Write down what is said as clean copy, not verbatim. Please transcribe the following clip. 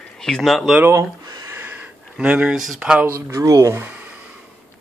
He's not little, neither is his piles of drool.